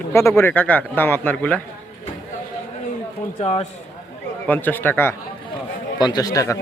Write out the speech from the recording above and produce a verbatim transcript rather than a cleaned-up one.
কত করে কাকা দাম আপনার গুলা? পঞ্চাশ। পঞ্চাশ টাকা, পঞ্চাশ টাকা।